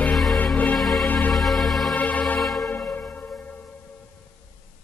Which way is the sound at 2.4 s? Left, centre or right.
Centre.